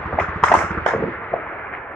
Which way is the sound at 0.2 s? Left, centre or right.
Centre.